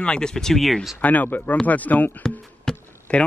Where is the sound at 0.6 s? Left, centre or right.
Centre.